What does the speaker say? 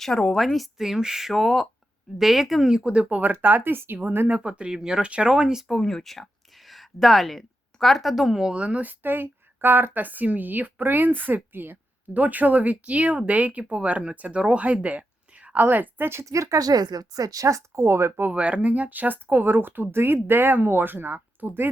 Розчарованість тим, що деяким нікуди повертатись і вони не потрібні. Розчарованість повнюча. Далі, карта домовленостей, карта сім'ї. В принципі, до чоловіків деякі повернуться, дорога йде. Але це четвірка жезлів, це часткове повернення, частковий рух туди, де можна, туди,